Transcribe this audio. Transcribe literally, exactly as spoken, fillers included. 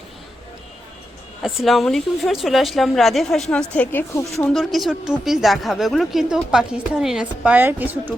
আসসালামু আলাইকুম স্যার, চলে আসলাম রাধে ফ্যাশন হাউস থেকে। খুব সুন্দর কিছু টু পিস দেখাবো। এগুলো কিন্তু পাকিস্তান ইন্সপায়ার কিছু টু।